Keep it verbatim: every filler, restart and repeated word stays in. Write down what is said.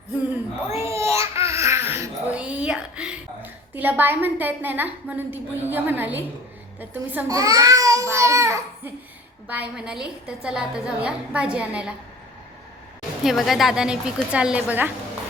बुय्य. तिला बाय म्हणता येत नाही ना, म्हणून ती बुय्य म्हणाली. तर तुम्ही समजून घ्या, बाय बाय म्हणाली. तर चला, आता जाऊया भाजी आणायला. हे बघा, दादाने पिकू चालले बघा.